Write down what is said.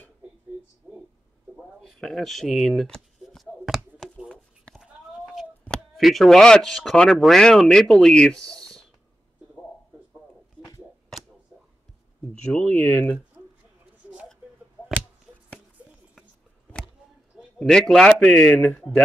Fasching. Future Watch, Connor Brown, Maple Leafs. Julian. Nick Lappin,